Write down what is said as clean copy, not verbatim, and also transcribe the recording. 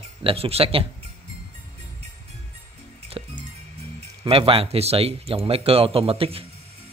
Đẹp xuất sắc nha. Máy vàng Thụy Sĩ, dòng máy cơ automatic.